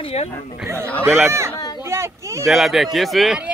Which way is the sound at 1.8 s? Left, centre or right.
Right.